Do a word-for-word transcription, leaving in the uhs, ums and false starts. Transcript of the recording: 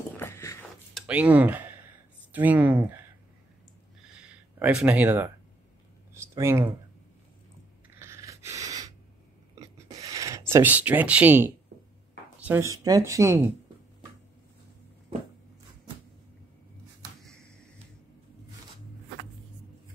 String. String. Away from the heater though. String. So stretchy. So stretchy.